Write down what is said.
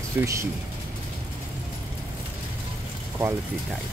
Sushi. Quality type.